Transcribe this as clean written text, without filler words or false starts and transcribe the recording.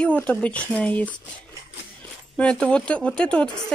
И вот обычная есть. Ну, это вот это вот, кстати.